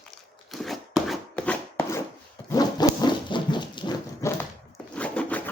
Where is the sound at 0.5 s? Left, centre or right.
Centre.